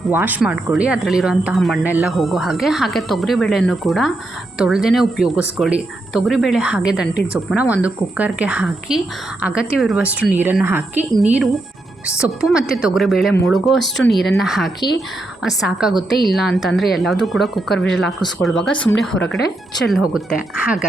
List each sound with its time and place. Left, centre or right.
0.1 s a woman's voice: centre
14.8 s speech: centre
15.4 s speech: centre